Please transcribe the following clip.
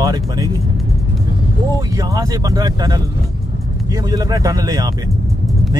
एक बनेगी। ओ यहाँ से बन रहा है टनल, ये मुझे लग रहा है टनल है यहाँ पे।